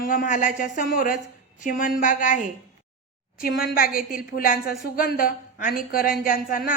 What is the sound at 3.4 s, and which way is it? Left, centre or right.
A woman's voice, left.